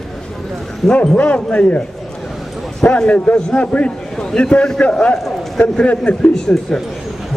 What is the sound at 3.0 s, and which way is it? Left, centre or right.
Speech, left.